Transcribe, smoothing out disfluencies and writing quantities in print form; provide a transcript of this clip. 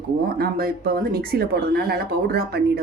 நம்ம இப்போ வந்து மிக்சியில் போடுறதுனால நல்லா பவுடராக பண்ணிட.